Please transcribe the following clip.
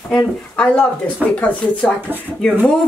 And I love this because it's like you move.